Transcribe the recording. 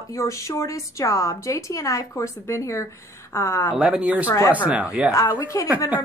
Your shortest job. JT and I, of course, have been here 11 years forever. Plus now, yeah. We can't even